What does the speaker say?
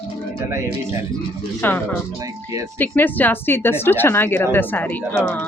ಇದೆಲ್ಲ ಹೆವಿ ಸ್ಯಾರಿ. ಹಾಂ ಹಾಂ ಥಿಕ್ನೆಸ್ ಜಾಸ್ತಿ ಇದ್ದಷ್ಟು ಚೆನ್ನಾಗಿರುತ್ತೆ ಸ್ಯಾರಿ.